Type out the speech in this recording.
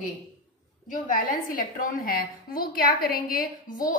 जो valence electron है वो क्या करेंगे, वो